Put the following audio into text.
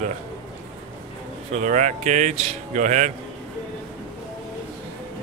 For the rat cage. Go ahead.